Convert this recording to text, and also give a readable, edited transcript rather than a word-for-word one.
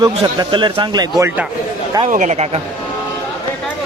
बघू शकता, कलर चांगला आहे, गोल्टा. काय बघायला काका?